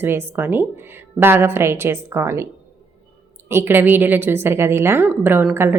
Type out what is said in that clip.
వేసుకొని బాగా ఫ్రై చేసుకోవాలి. ఇక్కడ వీడియోలో చూసారు కదా, ఇలా బ్రౌన్ కలర్.